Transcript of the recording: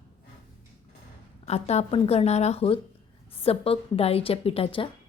आता आपण करणार आहोत सपक डाळीच्या पिठाच्या.